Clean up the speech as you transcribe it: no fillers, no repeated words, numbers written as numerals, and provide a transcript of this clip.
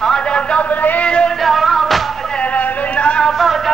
هذا تضليل ترى من.